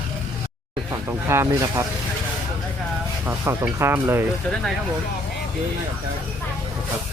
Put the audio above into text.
ฝั่งตรงข้ามนี่นะครับ ครับฝั่งตรงข้ามเลย เชิญด้านในครับผมเชิญด้านในครับ นะครับ